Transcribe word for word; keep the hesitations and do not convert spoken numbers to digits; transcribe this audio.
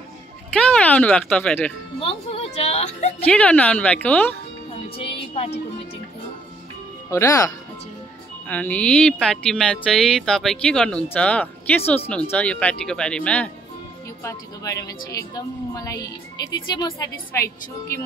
कहाँबाट आउनु भएको तपाईँहरू? मङ्पुबाट। के गर्नु आउनु भएको? हामी चाहिँ पार्टीको मिटिङ थियो। हो र? हजुर। अनि पार्टीमा चाहिँ तपाईँ के गर्नुहुन्छ, के सोच्नुहुन्छ यो पार्टीको बारेमा? यो पार्टीको बारेमा चाहिँ एकदम मलाई यति चाहिँ म सेटिस्फाइड छु कि।